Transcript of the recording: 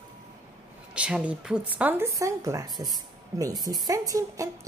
Charlie puts on the sunglasses Maisy sent him and